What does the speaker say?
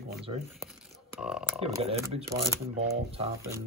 Ones, right? Yeah, we got Edmonds, Wiseman, Ball, Toppin,